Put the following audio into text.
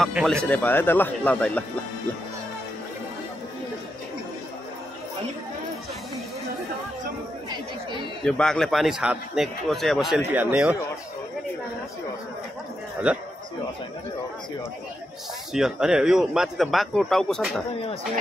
Malaysia Nepal है त। ल ल दाइ, ल ल ल। यो बाघले पानी छात्नेको चाहिँ अब सेल्फी हान्ने हो। हजुर, होइन, यो माथि त बाघको टाउको छ नि त।